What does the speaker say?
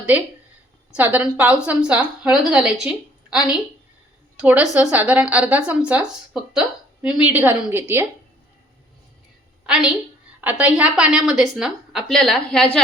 साधारण पाव चमचा हळद घालायची आणि थोडंसं साधारण अर्धा चमचाच फक्त मी मीठ घालून घेते. आणि आता ह्या पाण्यामध्येच ना आपल्याला ह्या ज्या